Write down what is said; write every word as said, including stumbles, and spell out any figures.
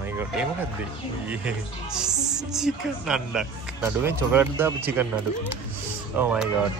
My God, ඒ මොකද්ද? Chicken නණ්ඩක්. නඩුවෙන් chocolate දාපු chicken නඩු. Oh my God.